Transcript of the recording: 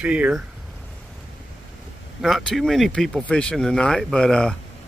Pier. Not too many people fishing tonight, but